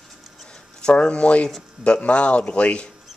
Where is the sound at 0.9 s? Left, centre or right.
Left.